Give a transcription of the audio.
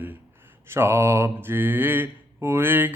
সব যে হয়ে।